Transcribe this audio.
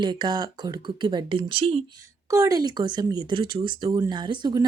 లేక కొడుకుకి వడ్డించి కోడలి కోసం ఎదురు చూస్తూ ఉన్నారు సుగుణ.